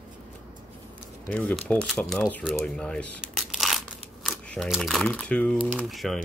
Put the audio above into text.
Maybe we could pull something else really nice. Shiny Mewtwo, shiny.